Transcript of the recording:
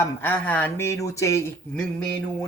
อาหารเมนูเจอีกหนึ่งเมนู